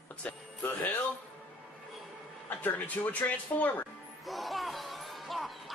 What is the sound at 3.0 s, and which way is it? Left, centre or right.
Speech, left.